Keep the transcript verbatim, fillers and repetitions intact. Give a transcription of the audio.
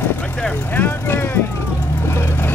Right there. Henry.